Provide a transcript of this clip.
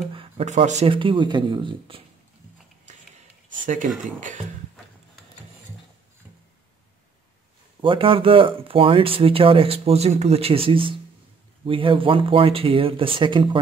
but for safety we can use it. Second thing, what are the points which are exposing to the chassis? We have one point here, the second point.